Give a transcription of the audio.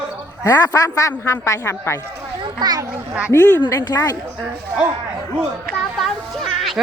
ฮะฟาร์มฟาร์มห้ามไปห้ามไป นี่มันแดงคล้าย ป้าป้าชาย